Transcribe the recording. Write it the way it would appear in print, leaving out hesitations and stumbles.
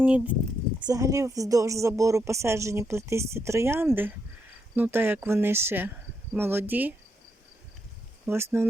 Взагалі вздовж забору посаджені плетисті троянди, ну так як вони ще молоді, в основному.